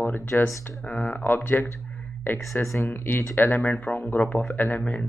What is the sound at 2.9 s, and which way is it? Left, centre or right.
Speech, left.